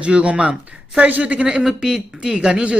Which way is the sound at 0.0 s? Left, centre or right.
Right.